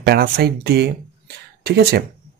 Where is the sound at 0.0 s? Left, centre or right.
Right.